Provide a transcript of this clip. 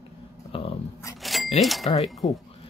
An 8. All right, cool.